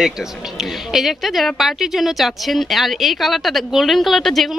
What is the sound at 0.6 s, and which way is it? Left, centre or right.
A woman's voice, centre.